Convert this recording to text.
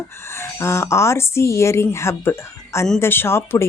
RC earring hub அந்த ஷாப்புடைய.